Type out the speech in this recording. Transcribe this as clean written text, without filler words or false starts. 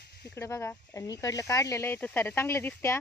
इकडे बघा, आणि इकडलं काढलेलं आहे तर सारं चांगलं दिसत्या.